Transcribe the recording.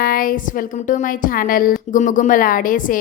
Guys, welcome to my channel. గుమగుమలాడే.